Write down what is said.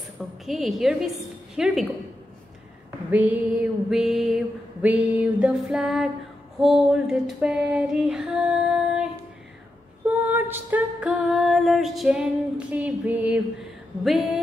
Okay, here we go. Wave, wave, wave the flag, hold it very high. Watch the colors gently wave, wave.